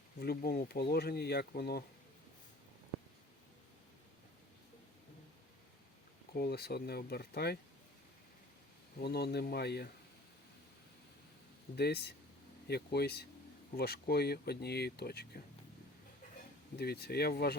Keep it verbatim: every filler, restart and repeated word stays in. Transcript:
В будь-якому положенні, як воно колесо не обертай, воно не має десь якоїсь важкої однієї точки. Дивіться, я вважаю.